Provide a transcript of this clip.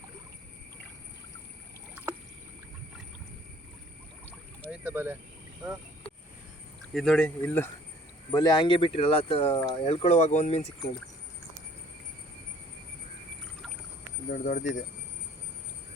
ಆಯ್ತಾ ಬಲೆ? ಹಾಂ, ಇದು ನೋಡಿ, ಇಲ್ಲ ಬಲೆ ಹಂಗೆ ಬಿಟ್ಟಿರಲ್ಲ, ಎಳ್ಕೊಳ್ಳುವಾಗ ಒಂದು ಮೀನು ಸಿಕ್ತು ನೋಡಿ. ಇದು ನೋಡಿ, ದೊಡ್ಡದಿದೆ.